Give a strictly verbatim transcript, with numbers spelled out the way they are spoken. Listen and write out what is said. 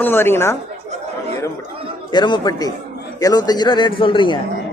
வரீங்கண்ணா? எறும்பப்பட்டி. எழுபத்தஞ்சு ரூபா ரேட் சொல்கிறீங்க.